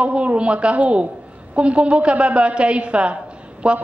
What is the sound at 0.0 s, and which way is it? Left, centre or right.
A woman's voice, right.